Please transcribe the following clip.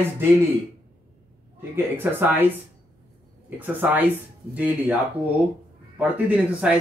Daily, ठीक है, exercise daily, आपको प्रतिदिन एक्सरसाइज।